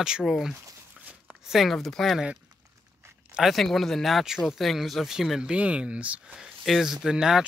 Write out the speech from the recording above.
Natural thing of the planet. I think one of the natural things of human beings is the